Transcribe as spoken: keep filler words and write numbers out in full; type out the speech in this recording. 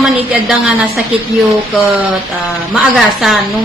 Man iti adda nga nasakit yo ket uh, maagasan no.